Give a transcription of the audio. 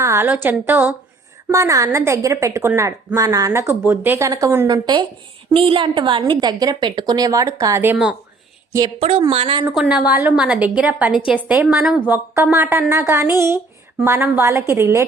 ఆలోచనతో మా నాన్న దగ్గర పెట్టుకున్నాడు. మా నాన్నకు బుద్ధే కనుక ఉండుంటే నీలాంటి వాడిని దగ్గర పెట్టుకునేవాడు కాదేమో. ఎప్పుడు మన అనుకున్న వాళ్ళు మన దగ్గర పని చేస్తే మనం ఒక్క మాట అన్నా కానీ మనం వాళ్ళకి రిలేట్.